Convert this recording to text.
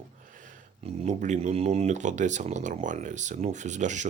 Ну, блін, ну не кладеться вона нормально і все. Ну, фюзеляж ще.